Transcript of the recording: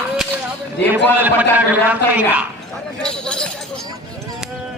Deepavali పట్టాకులు వేస్తాయిగా.